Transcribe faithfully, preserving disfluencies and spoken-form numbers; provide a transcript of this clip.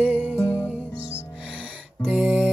Te.